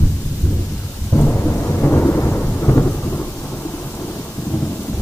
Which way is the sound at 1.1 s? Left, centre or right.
Left.